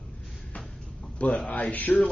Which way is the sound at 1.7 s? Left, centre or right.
Left.